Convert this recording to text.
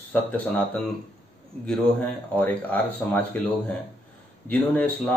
सत्य सनातन गिरोह हैं और एक आर्य समाज के लोग हैं, जिन्होंने इस्लाम।